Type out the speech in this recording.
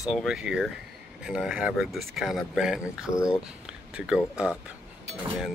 Over here, and I have it just kind of bent and curled to go up, and then